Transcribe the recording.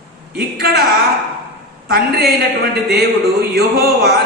ఇక్కడ తండ్రి అయినటువంటి దేవుడు యెహోవా.